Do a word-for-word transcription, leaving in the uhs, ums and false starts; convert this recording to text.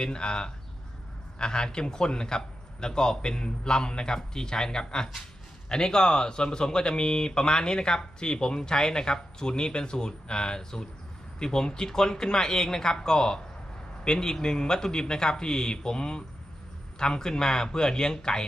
เป็นอ่า อาหารเข้มข้นนะครับ แล้วก็เป็นลำนะครับที่ใช้นะครับอ่ะ อันนี้ก็ส่วนผสมก็จะมีประมาณนี้นะครับ ที่ผมใช้นะครับ สูตรนี้เป็นสูตรอ่าสูตรที่ผมคิดค้นขึ้นมาเองนะครับ ก็ เป็นอีกหนึ่งวัตถุดิบนะครับ ที่ผม ทำขึ้นมาเพื่อเลี้ยงไก่